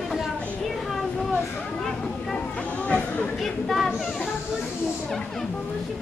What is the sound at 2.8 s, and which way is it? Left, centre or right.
Chatter, left.